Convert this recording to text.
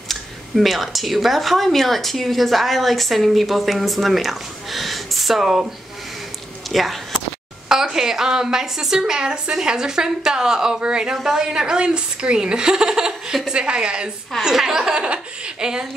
mail it to you. But I'll probably mail it to you because I like sending people things in the mail. So, yeah. Okay, my sister Madison has her friend Bella over right now. Bella, you're not really in the screen. Say hi, guys. Hi. And